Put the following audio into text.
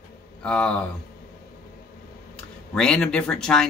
Random different Chinese.